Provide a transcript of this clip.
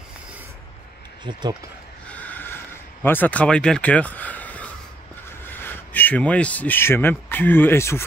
C'est top. Ouais, ça travaille bien le cœur. Je suis même plus essoufflé.